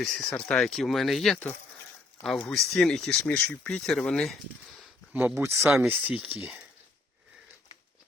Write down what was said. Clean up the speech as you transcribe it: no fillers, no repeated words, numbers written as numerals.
Всі сорта, які в мене є, то Августін і Кішміш Юпітер, вони, мабуть, самі стійкі.